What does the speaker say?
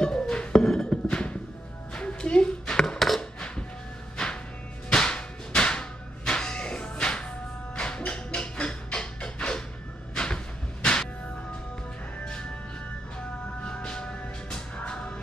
Ok.